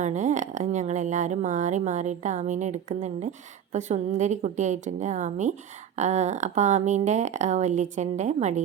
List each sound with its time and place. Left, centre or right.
0.0 s speech: right